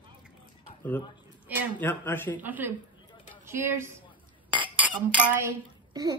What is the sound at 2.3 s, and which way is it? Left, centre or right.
Speech, centre.